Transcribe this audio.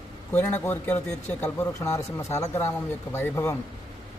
కోరిన కోరికలు తీర్చే కల్పవృక్ష నారసింహ సాలగ్రామం యొక్క వైభవం.